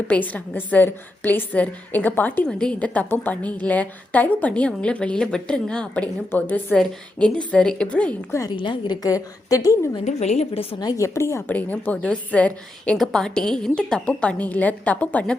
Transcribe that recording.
பேசுகிறாங்க. Sir please sir, எங்கள் பாட்டி வந்து எந்த தப்பும் பண்ண இல்லை, தயவு பண்ணி அவங்கள வெளியில் விட்டுருங்க அப்படின்னு போது சார் என்ன சார் எவ்வளோ என்கொயரிலாம் இருக்குது, திடீர்னு வந்து வெளியில் விட சொன்னால் எப்படி அப்படின்னு போது சார் எங்கள் பாட்டி எந்த தப்பும் பண்ண இல்லை, தப்பு பண்ண.